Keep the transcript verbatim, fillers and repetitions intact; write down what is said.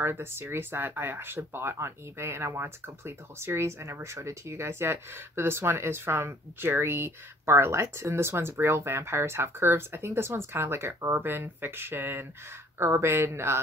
The series that I actually bought on eBay, and I wanted to complete the whole series. I never showed it to you guys yet, but this one is from Jerry Barlett, and this one's Real Vampires Have Curves. I think this one's kind of like an urban fiction, urban uh,